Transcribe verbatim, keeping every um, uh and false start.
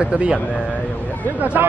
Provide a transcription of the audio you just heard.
識嗰啲人誒用嘢。